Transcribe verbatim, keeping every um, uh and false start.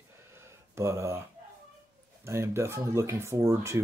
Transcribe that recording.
But uh, I am definitely looking forward to.